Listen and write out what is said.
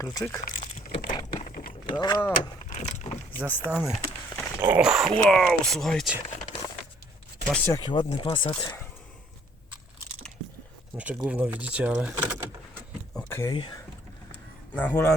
Kluczyk? O, zastany. Och, wow, słuchajcie. Patrzcie, jaki ładny Passat. Jeszcze gówno widzicie, ale okej. Na.